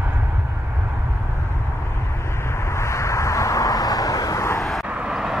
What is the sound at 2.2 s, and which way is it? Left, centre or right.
Vehicle, left.